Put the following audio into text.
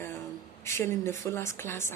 Shirley Nefola's class.